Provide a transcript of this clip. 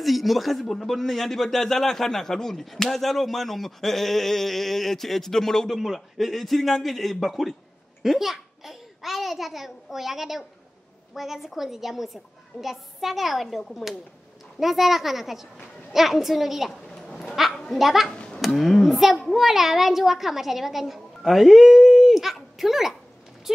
Mu bakazi bonna bonna yandibadde azaala akaana akalungi, n'azaala omwana ekidomola obudomola ekiringa nga ebakuli. Wale taata, oyagadde bwagazi kunzija mu nseko nga saagala wadde okumwenya. Nazaala akaana kaki? Ntunulira. Ndaba nze gwola abangi waka amata ne baganywa. Ayi. Tunula.